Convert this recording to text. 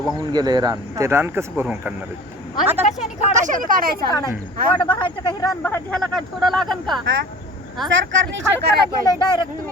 वाहून गेलंय रान, ते रान कसं भरून काढणार आहे? आणि कशाने काढायचं? कशाने काढायचं? पोट भरायचं का रान भरायचं? ह्याला काय थोडं लागन का? हा? हा? खडकाला सरकारने करायला गेलंय डायरेक्ट. तुम्ही.